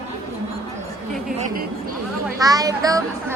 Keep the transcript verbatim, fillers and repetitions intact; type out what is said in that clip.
हा एकदम.